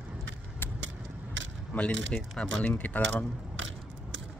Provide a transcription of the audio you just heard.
Malengke, pamalengke ta karon.